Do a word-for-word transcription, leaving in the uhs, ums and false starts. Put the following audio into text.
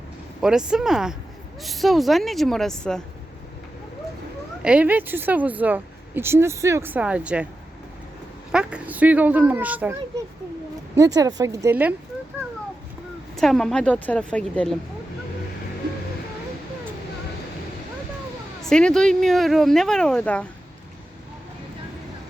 Orası mı? Süs havuzu anneciğim orası. Evet, süs havuzu. İçinde su yok sadece. Bak, suyu doldurmamışlar. Ne tarafa gidelim? Tamam, hadi o tarafa gidelim. Seni duymuyorum. Ne var orada?